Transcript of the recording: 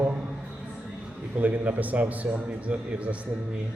І коли він написав "Сон і в засланні".